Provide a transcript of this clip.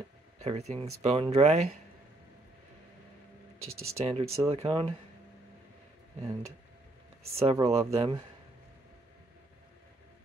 Everything's bone dry. Just a standard silicone, and several of them.